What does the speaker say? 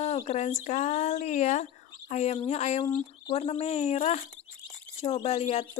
Keren sekali ya. Ayamnya ayam warna merah. Coba lihat.